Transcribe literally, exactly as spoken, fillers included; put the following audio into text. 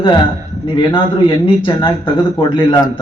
ನೀವೇನಾದ್ರೂ ಎಣ್ಣೆ ಚೆನ್ನಾಗಿ ತೆಗೆದು ಕೊಡ್ಲಿಲ್ಲ ಅಂತ.